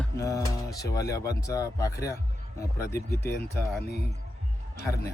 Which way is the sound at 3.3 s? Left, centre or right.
Left.